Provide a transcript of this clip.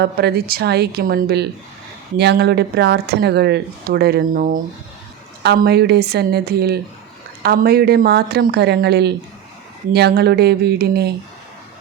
പ്രതിച്ഛായയ്ക്ക് മുൻപിൽ ഞങ്ങളുടെ പ്രാർത്ഥനകൾ തുടരുന്നു. അമ്മയുടെ സന്നിധിയിൽ, അമ്മയുടെ മാത്രം കരങ്ങളിൽ ഞങ്ങളുടെ വീടിനെ.